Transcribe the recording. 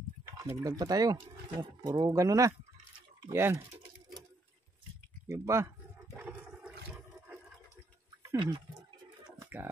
Dagdag pa tayo. Oh, puro gano'n na. Yan. Yun pa.